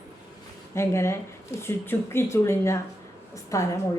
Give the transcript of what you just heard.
എങ്ങനെ ചുക്കിച്ചുളിഞ്ഞ സ്ഥലമുള്ള.